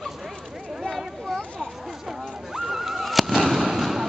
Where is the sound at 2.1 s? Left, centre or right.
Centre.